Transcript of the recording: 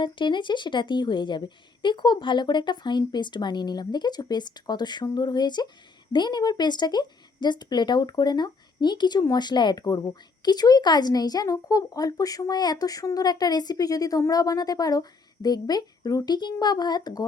টেনেছে সেটাতেই হয়ে যাবে। দিয়ে খুব ভালো করে একটা ফাইন পেস্ট বানিয়ে নিলাম। দেখেছো পেস্ট কত সুন্দর হয়েছে। দেন এবার পেস্টটাকে just plate out করে নাও। নিয়ে কিছু মশলা অ্যাড করব। কিছুই কাজ নেই জানো, খুব অল্প সময়ে এত সুন্দর একটা রেসিপি যদি তোমরাও বানাতে পারো, দেখবে রুটি কিংবা ভাত।